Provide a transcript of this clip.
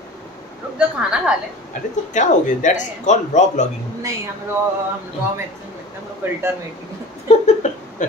रुक जाओ, खाना खा ले। अरे तो क्या हो गया, that's called raw blogging. नहीं, हम रॉ में अच्छे नहीं लगते, हम लोग फिल्टर में।